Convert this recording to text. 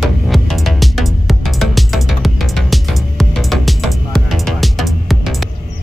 (no speech)